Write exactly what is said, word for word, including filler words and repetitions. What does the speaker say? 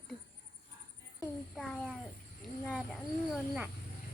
മിനിറ്റായ നേരം ഒന്ന്.